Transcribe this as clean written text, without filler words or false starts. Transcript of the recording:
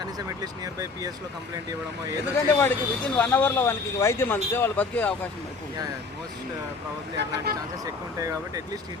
కనీసం at least near by పిఎస్లో complaint ఇవ్వడమో ఏదో. ఎందుకంటే వాడికి with in one అవర్లో వానికి వైద్యం అందితే వాళ్ళు బతికే అవకాశం ఎక్కువ ఉంటుంది. మోస్ట్ ప్రాబబ్లీ అట్లాంటి ఛాన్సెస్ ఎక్కువ ఉంటాయి కాబట్టి అట్లీస్ట్.